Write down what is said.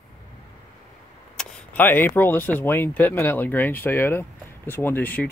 Hi April, this is Wayne Pittman at LaGrange Toyota. Just wanted to shoot